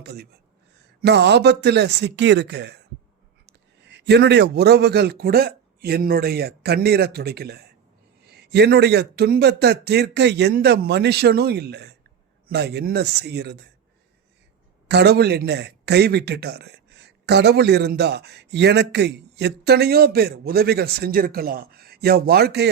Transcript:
பதிவு. நான் ஆபத்தில் சிக்கி இருக்கேன். என்னுடைய உறவுகள் கூட என்னுடைய கண்ணீரை துடைக்கல. என்னுடைய துன்பத்தை தீர்க்க எந்த மனுஷனும் இல்லை. நான் என்ன செய்யறது? கடவுள் என்ன கைவிட்டுட்டாரு. கடவுள் இருந்தா எனக்கு எத்தனையோ பேர் உதவிகள் செஞ்சிருக்கலாம். என் வாழ்க்கையை.